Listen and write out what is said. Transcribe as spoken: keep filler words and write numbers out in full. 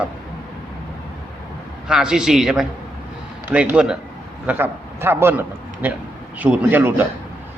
ห้าสี่สี่ใช่ไหม เลขเบิ้ลอ่ะนะครับ ถ้าเบิ้ลอะเนี่ย สูตรมันจะหลุดอ่ะ